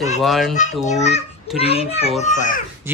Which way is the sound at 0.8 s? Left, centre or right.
Left.